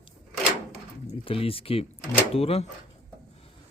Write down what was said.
Італійський Натура.